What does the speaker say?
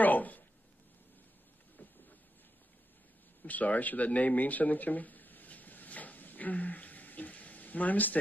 I'm sorry, should that name mean something to me? My mistake.